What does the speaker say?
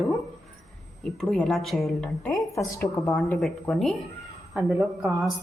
ఇప్పుడు ఎలా చేయాలంటే ఫస్ట్ ఒక బాండి పెట్టుకొని అందులో కాస్త.